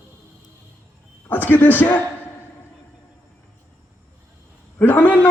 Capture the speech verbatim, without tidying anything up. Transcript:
আজকে দেশে রামের।